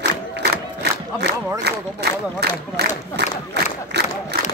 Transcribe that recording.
Ja, bra valg å gå på denne kampen her.